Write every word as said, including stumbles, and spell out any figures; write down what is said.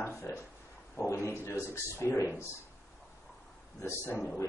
Fit. What we need to do is experience this thing that we're